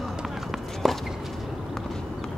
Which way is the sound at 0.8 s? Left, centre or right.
Centre.